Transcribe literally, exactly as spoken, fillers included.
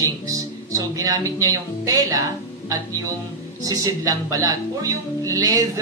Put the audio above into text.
So, ginamit niya yung tela at yung sisidlang balat or yung leather.